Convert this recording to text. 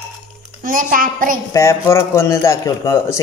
പേപ്പറൊക്കെ ഒന്ന് ഇതാക്കി കൊടുക്കുക.